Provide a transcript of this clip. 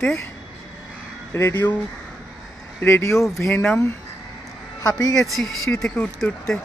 Radio venom, হাঁপিয়ে গেছি সিঁড়ি থেকে উঠতে উঠতে।